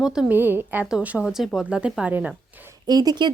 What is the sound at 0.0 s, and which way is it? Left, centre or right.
Speech, centre.